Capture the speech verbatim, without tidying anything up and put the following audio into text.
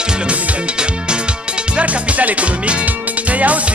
Toute la commune d'Abidjan. Leur capitale économique, c'est Yao.